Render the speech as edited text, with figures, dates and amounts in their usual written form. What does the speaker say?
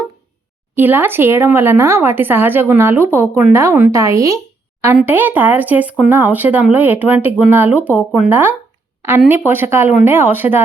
ఇలా చేయడం వలన వాటి సహజ గుణాలు పోకుండా ఉంటాయి. అంటే తయారు చేసుకున్న ఔషధంలో ఎటువంటి గుణాలు పోకుండా అన్ని పోషకాలు ఉండే ఔషధాలు.